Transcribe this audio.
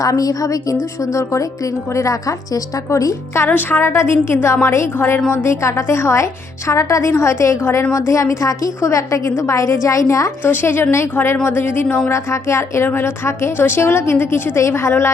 আমি এভাবে কিন্তু সুন্দর করে ক্লিন করে রাখার চেষ্টা করি, কারণ সারাটা দিন কিন্তু আমার এই ঘরের মধ্যেই কাটাতে হয়। সারাটা দিন হয়তো এই ঘরের মধ্যেই আমি থাকি, খুব একটা কিন্তু বাইরে যাই না। তো সেজন্যই ঘরের মধ্যে যদি নোংরা থাকে আর এলোমেলো থাকে তো সেগুলো কিন্তু কিছুতেই ভালো লাগে।